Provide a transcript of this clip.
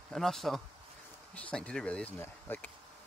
And also, it's just something to do really, isn't it? Like,